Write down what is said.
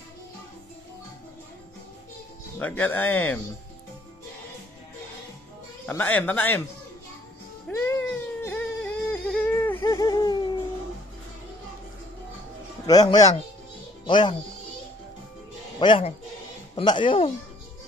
Joget Aim. Anak Aim, anak Aim. Goyang, goyang. Goyang. Goyang. Anak yo.